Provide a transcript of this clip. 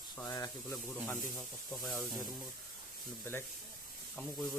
চৰাই ৰাখিবলৈ বহুত অশান্তি হয়, কষ্ট হয় আৰু যিহেতু মোৰ বেলেগ কামো কৰিব।